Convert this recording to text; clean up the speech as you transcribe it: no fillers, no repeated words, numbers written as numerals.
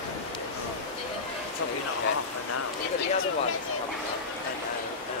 Probably not half an hour. But the other one's coming up.